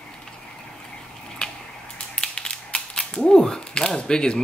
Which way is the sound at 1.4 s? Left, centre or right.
Centre.